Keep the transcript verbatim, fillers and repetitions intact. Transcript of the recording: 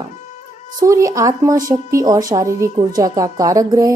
सूर्य आत्मा, शक्ति और शारीरिक ऊर्जा का कारक ग्रह।